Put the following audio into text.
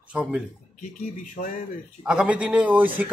সব মিলে। কি কি বিষয়ে? আগামী দিনে ওই শিক্ষা।